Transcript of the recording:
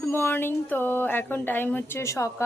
Morning. তো এখন time হচ্ছে সকাল।